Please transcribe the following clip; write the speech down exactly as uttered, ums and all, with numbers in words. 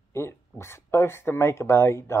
It was supposed to make about eight dollars.